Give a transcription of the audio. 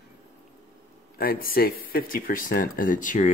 I'd say 50% of the Cheerio.